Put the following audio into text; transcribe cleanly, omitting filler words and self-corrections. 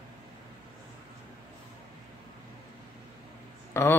Oh.